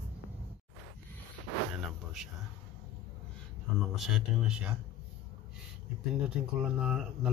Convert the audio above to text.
Ayan na po siya. So, nakasetting na siya. Ipindutin ko lang na.